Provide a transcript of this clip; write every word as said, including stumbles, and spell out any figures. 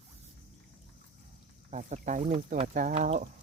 ปลาสไตล์หนึ่งตัวเจ้า